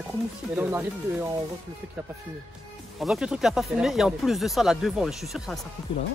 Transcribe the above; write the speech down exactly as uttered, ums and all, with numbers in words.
Trop moustique. Et là, on arrive, on voit que le truc il a pas filmé. On voit que le truc il a pas filmé et en plus de ça, là devant, je suis sûr que ça, ça coupé là, non?